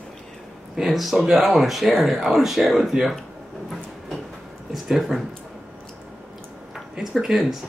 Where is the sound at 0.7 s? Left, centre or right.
Centre.